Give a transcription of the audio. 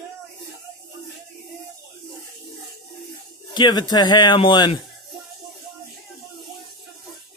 Give it to Hamlin.